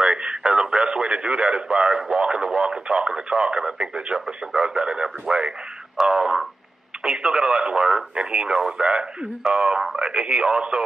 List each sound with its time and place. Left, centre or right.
0.0 s radio: centre
2.1 s speech: centre
9.5 s speech: right